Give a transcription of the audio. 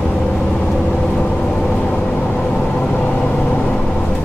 (no speech)